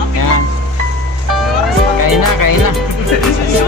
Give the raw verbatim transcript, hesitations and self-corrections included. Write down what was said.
Yan. Kain na, kain na.